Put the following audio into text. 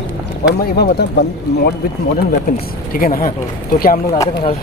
और मैं एक बार बता, with modern weapons, ठीक है ना? हाँ, तो क्या हम लोग राजा का?